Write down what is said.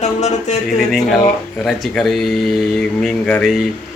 இது நீங்கள் இறைச்சி கறி, மீன் கறி.